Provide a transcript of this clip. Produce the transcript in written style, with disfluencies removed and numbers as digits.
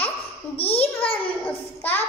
जीवन उसका।